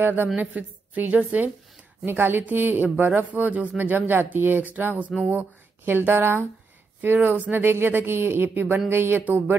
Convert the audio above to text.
बाद हमने फ्रीजर से निकाली थी बर्फ़ जो उसमें जम जाती है एक्स्ट्रा, उसमें वो खेलता रहा। फिर उसने देख लिया था कि यिप्पी बन गई है, तो बेड।